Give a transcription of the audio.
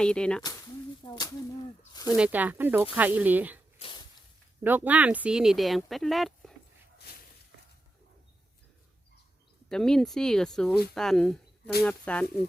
อยู่เด้เนาะ เมื่อไหร่จ้ะมันดกค่ะอีหลี ดกงามสีนี่แดงเป็ดเล็ด วิตามินซีก็สูงตันระงับสาร